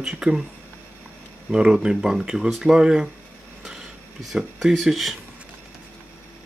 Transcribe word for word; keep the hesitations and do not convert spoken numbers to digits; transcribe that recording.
Народний банк Югославія. п'ятдесят тисяч.